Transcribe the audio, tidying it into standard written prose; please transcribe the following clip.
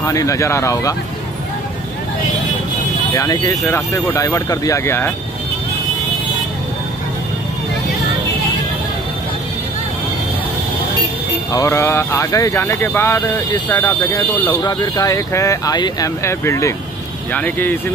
नहीं नजर आ रहा होगा, यानी कि इस रास्ते को डाइवर्ट कर दिया गया है। और आगे जाने के बाद इस साइड आप देखें तो लहुराबीर का एक है IMA building, यानी कि इसी।